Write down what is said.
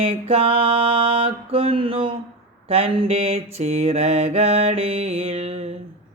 കാക്കുന്നു തന്റെ ചിറകടിയിൽ.